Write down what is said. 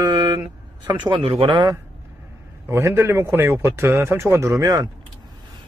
3초간 누르거나 핸들 리모컨의 이 버튼 3초간 누르면.